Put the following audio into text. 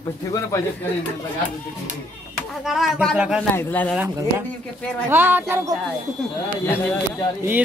देखो ना बजट करें लगा देते। हाँ, चलो। ये।